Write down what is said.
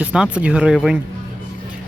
16 гривень.